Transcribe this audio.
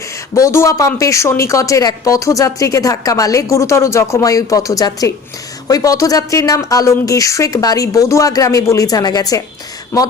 বদুয়া পাম্পের সন্নিকটের এক পথযাত্রীকে ধাক্কা মারলে গুরুতর জখম হয় ওই পথযাত্রী। ওই পথযাত্রীর নাম আলমগীর শেখ, বাড়ি বদুয়া গ্রামে বলে জানা গেছে।